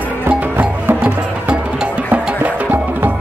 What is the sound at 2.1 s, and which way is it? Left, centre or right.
Music, right.